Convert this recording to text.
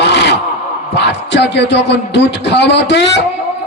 বাচ্চাকে যখন দুধ খাওয়াতো।